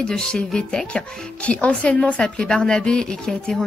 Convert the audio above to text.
De chez VTech, qui anciennement s'appelait Barnabé et qui a été